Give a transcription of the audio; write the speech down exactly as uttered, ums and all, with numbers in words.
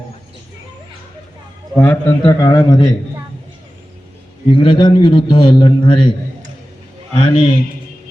स्वातंत्र्य काळामध्ये इंग्रजांविरुद्ध लढणारे आणि.